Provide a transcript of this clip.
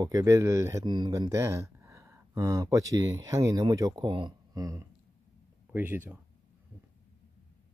교배를 한 건데, 꽃이 향이 너무 좋고, 보이시죠?